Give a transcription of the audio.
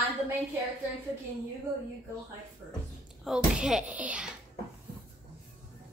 I'm the main character in Cookie and Hugo. You go hide first. Okay.